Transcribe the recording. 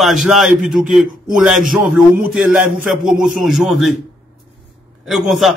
Paj la epi tou ke ou live jan w vle, ou moute live ou fè pwomosyon jan w vle. E konsa.